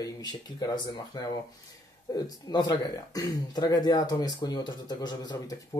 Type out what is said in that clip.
I mi się kilka razy machnęło. No tragedia. Tragedia, to mnie skłoniło też do tego, żeby zrobić taki pull.